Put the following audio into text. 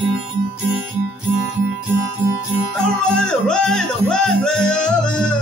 All right, all right, all right, all right.